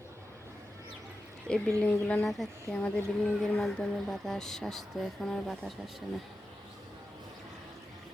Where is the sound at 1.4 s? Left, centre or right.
Centre.